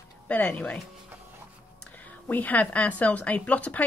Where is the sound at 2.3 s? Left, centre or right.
Left.